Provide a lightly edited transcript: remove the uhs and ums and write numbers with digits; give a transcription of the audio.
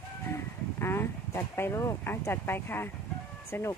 อ่ะจัดไปลูกอ่ะจัดไปค่ะ สนุก